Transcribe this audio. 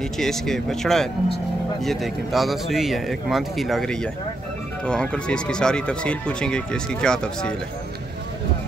नीचे इसके बछड़ा है, ये देखें ताज़ा सुई है, एक मंथ की लग रही है। तो अंकल से इसकी सारी तफसील पूछेंगे कि इसकी क्या तफसील है।